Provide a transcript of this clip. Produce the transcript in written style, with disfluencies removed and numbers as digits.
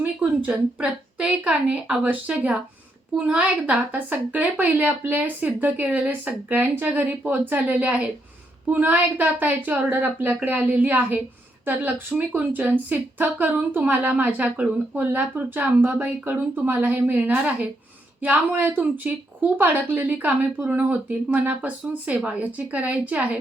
कुंचन प्रत्येकाने अवश्य घ्या. पुन्हा एकदा आता सगळे पहिले आपले सिद्ध केलेले सगळ्यांच्या घरी पोच झालेले आहेत. पुन्हा एकदा आता याची ऑर्डर आपल्याकडे आलेली आहे. तर लक्ष्मी कुंचन सिद्ध करून तुम्हाला माझ्याकडून, कोल्हापूरच्या अंबाबाईकडून तुम्हाला हे मिळणार आहे. यामुळे तुमची खूप अडकलेली कामे पूर्ण होतील. मनापासून सेवा याची करायची आहे.